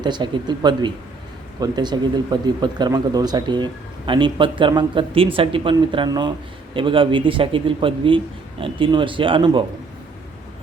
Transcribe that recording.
शाखेतील पदवी, कोणत्या शाखेतील पदवी पद क्रमांक 2साठी आहे. आणि पद क्रमांक 3साठी पण मित्रांनो, हे बघा, विधी शाखेतील पदवी, 3 वर्षे अनुभव.